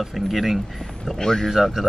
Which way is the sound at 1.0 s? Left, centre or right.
Centre.